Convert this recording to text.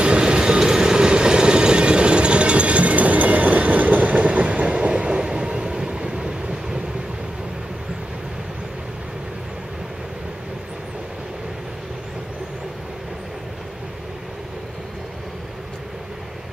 (no speech)